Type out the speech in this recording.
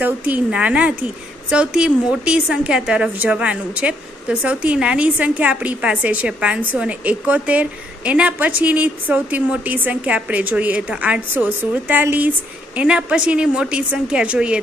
સૌથી નાનાથી સૌથી મોટી સંખ્યા તરફ જવાનું છે. તો સૌથી નાની સંખ્યા આપણી પાસે છે 571. એના પછીની સૌથી મોટી સંખ્યા આપણે જોઈએ તો 847. એના પછીની મોટી સંખ્યા જોઈએ.